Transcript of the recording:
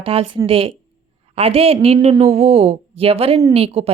దాటాల్సిందే. అదే నిన్ను నువ్వు ఎవరిని నీకు.